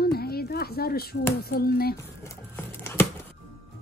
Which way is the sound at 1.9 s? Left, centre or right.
Centre.